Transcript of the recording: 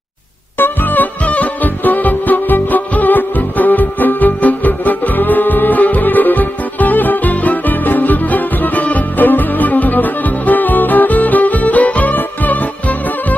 (no speech)